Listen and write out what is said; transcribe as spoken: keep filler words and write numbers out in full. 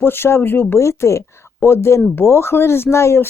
почав любити, один Бог лиш знає.